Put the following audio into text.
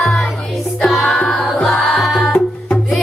Радість стала.